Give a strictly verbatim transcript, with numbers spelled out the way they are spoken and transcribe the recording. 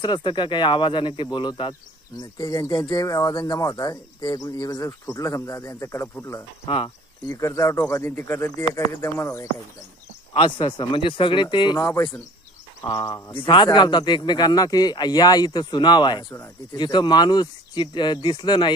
असतं का काही आवाजाने ते बोलवतात? ते त्यांचे त्यांचे आवाजाने जमा होतात. ते एक एक जर फुटलं समजा, त्यांचं कडं फुटलं, हा. इकडचा टोका देईन, तिकडचा, ते एका जमा होता एका ठिकाणी. असं असं म्हणजे सगळे ते सुना पैसे. हा, साथ घालतात एकमेकांना की या इथं सुनाव आहे. सुना तिथे. जिथं माणूस चिट- दिसलं नाही.